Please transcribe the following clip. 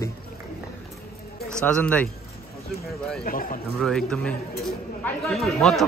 साजन दाई हाम्रो एकदमै महत्त्व।